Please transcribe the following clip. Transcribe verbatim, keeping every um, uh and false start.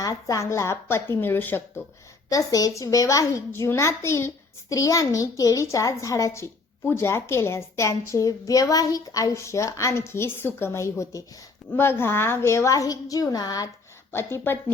चांगला पती मिळू शकतो. तसेच वैवाहिक जीवनातील स्त्रियांनी केळीच्या झाडाची पूजा केल्यास त्यांचे वैवाहिक आयुष्य आणखी सुखमयी होते. बघा, वैवाहिक जीवनात पती पत्नी.